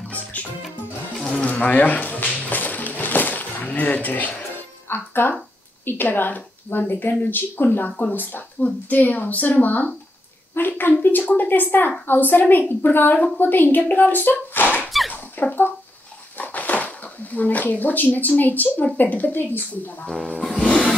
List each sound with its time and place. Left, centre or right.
0.1 s music: left
1.4 s a sound: left
4.8 s speech: left
10.8 s speech: left
15.4 s speech: left
16.3 s speech: left
20.4 s music: centre